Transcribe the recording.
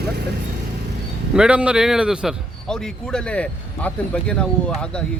ಸಲ್ಲಿಸಿದ್ವಿ. ಮೇಡಮ್ನವ್ರು ಏನು ಹೇಳಿದ್ರು ಸರ್? ಅವ್ರು ಈ ಕೂಡಲೇ ಆತನ ಬಗ್ಗೆ ನಾವು ಆಗ ಈ.